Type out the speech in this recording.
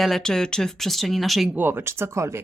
czy w przestrzeni naszej głowy, czy cokolwiek.